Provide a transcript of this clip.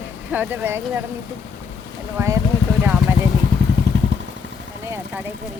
അവരുടെ ബാഗ് തടഞ്ഞിട്ട് എന്റെ വയറിനിട്ട് ഒരു അമരല്. അങ്ങനെ കടയിൽ കയറി.